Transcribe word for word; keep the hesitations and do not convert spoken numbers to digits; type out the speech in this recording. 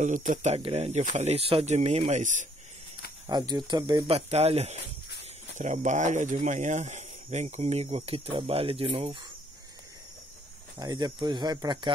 A luta tá grande, eu falei só de mim, mas a Dil também batalha, trabalha de manhã, vem comigo aqui, trabalha de novo. Aí depois vai pra cá.